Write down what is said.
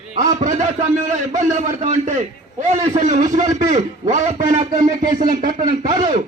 ఆ ప్రజాస్వామ్యంలో ఇబ్బందులు పడతామంటే పోలీసులను ఉసిగొల్పి వాళ్ళపైన అక్రమ కేసులను కట్టడం కాదు.